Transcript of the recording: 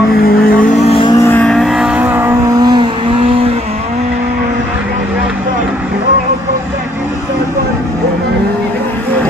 (no speech)